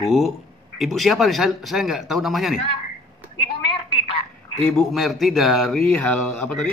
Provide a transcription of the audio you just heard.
Ibu siapa nih? Saya nggak tahu namanya nih. Ibu Merti, Pak. Ibu Merti dari hal apa tadi?